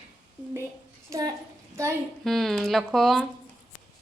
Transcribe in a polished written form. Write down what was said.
2, 3. લખો.